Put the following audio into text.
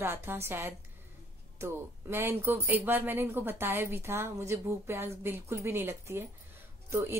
रहा था शायद। तो मैं इनको एक बार मैंने इनको बताया भी था, मुझे भूख प्यास बिल्कुल भी नहीं लगती है। तो।